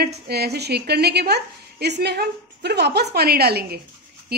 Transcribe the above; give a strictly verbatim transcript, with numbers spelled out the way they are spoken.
ऐसे शेक करने के बाद इसमें हम फिर वापस पानी डालेंगे।